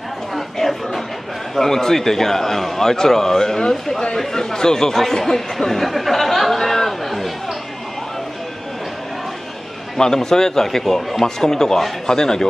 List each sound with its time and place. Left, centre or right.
0.3 s chatter: centre
1.5 s a man's voice: centre
6.6 s chatter: centre
9.9 s a man's voice: centre
11.2 s a man's voice: centre